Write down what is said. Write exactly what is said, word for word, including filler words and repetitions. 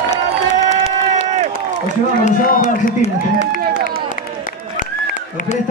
Lo llevamos, lo llevamos para Argentina. ¿Eh? Lo